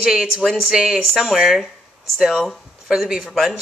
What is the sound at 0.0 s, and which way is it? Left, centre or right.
A woman's voice, centre.